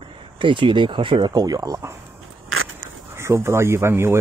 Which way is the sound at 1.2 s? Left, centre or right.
Right.